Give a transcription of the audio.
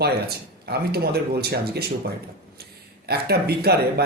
আছে, আমি তোমাদের বলছি আজকে সে উপায়টা। একটা বিকারে বা